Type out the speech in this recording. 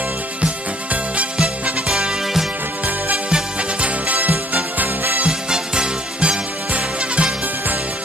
(no speech)